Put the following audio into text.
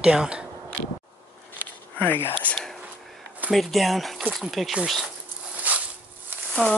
Down. Alright guys, made it down, took some pictures.